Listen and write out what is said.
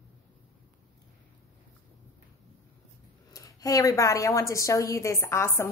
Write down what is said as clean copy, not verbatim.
Hey everybody, I want to show you this awesome